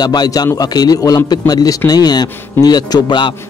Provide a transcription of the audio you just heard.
मीराबाई चानू अकेली Olympic medallist नहीं है। नीरज चोपड़ा,